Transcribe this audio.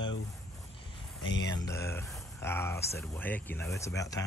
And I said, well, heck, you know, it's about time.